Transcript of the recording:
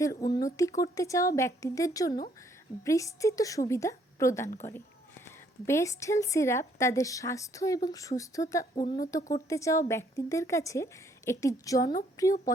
উন্নতি করতে চাওয়া ব্যক্তিদের জন্য বিস্তৃত সুবিধা প্রদান করে। Best health syrup তাদের স্বাস্থ্য এবং সুস্থতা উন্নত করতে চাওয়া ব্যক্তিদের কাছে একটি জনপ্রিয়।